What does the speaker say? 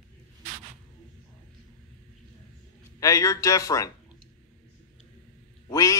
Hey, you're different. We